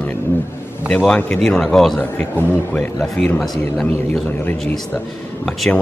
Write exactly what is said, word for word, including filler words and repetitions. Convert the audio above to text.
Devo anche dire una cosa, che comunque la firma sì è la mia, io sono il regista, ma c'è un